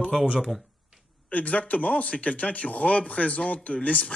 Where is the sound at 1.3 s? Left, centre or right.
Left.